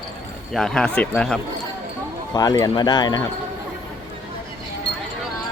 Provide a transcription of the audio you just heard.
ยาง50นะครับ คว้าเหรียญมาได้นะครับ